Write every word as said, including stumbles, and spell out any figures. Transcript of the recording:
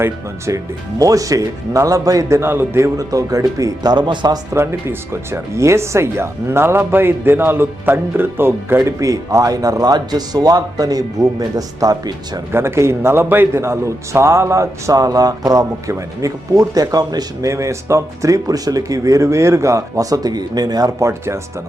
ప్రయత్నం చేయండి. మోషే నలభై దినాలు దేవునితో గడిపి ధర్మశాస్త్రాన్ని తీసుకొచ్చారు. యేసయ్య నలభై దినాలు తండ్రితో గడిపి ఆయన రాజ్య సువార్తని భూమి మీద స్థాపించారు. గనక ఈ నలభై దినాలు చాలా చాలా ప్రాముఖ్యమైనవి. మీకు పూర్తి అకామిడేషన్ మేమే ఇస్తాం. స్త్రీ పురుషులకి వేరువేరుగా వసతి నేను ఏర్పాటు చేస్తాను.